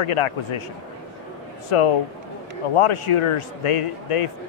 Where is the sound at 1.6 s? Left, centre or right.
Left.